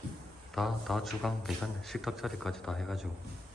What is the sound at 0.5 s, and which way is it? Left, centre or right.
A man's voice, centre.